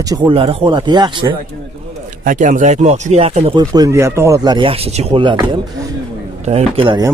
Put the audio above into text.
Чехол lari holati yaxshi. Akamiz aytmoqchiki, yaqinda qo'yib qo'ying deyapti. Holatlari yaxshi, чехол lari ham, тонировка lari ham.